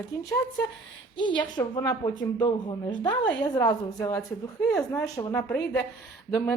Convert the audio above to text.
Закінчаться. І якщо вона потім довго не ждала, я зразу взяла ці духи, я знаю, що вона прийде до мене.